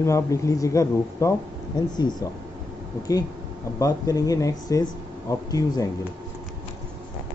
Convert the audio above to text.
में आप लिख लीजिएगा rooftop and seesaw. Okay, अब बात करेंगे next is obtuse angle.